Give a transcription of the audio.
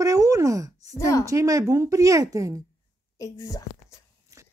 Împreună suntem cei mai buni prieteni. Exact.